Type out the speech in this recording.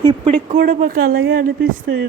ఇప్పటికి కూడా మాకు అలాగే అనిపిస్తుంది.